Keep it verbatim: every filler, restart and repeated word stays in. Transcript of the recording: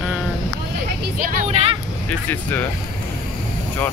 This is the.